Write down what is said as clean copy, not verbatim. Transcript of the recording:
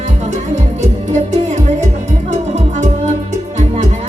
ก็หาเงินกินเก็บแก้มาเอ็ดเอาเอาเอางานหนักให้